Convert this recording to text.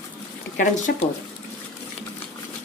இப்படி கடைஞ்சிட்டா போதும்.